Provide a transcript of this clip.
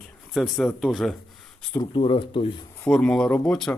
Це все теж структура, той, формула робоча.